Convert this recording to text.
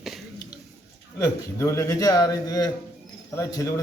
খিদেও লেগেছে, আর এদিকে তাহলে ছেলেগুলো।